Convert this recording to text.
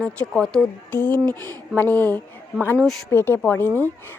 হচ্ছে কত দিন মানে মানুষ পেটে পড়েনি।